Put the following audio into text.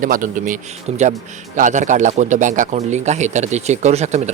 माध्यमातून तुम्ही तुमच्या आधार कार्डला कोणतं bank account link आहे तर ते चेक करू शकता मित्रांनो.